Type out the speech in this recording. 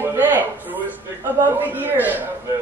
This above the ear.